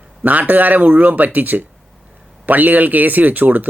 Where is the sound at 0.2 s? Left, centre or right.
Right.